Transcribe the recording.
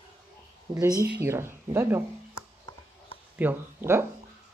Для зефира. Да, Бел? Бел, да?